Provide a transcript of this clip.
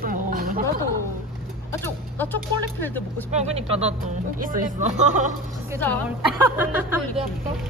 나도. 나 초콜릿 필드 먹고 싶어. 어, 그니까 나도 있어 있어. 진짜. 초콜릿 필드.